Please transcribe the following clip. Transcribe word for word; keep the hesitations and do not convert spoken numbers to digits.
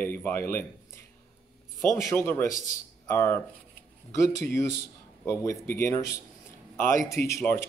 A violin. Foam shoulder rests are good to use with beginners. I teach large